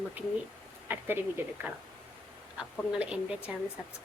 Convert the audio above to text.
നമുക്കിനി അടുത്തൊരു വീഡിയോ എടുക്കാം. അപ്പോൾ നിങ്ങൾ എന്റെ ചാനൽ സബ്സ്ക്രൈബ്.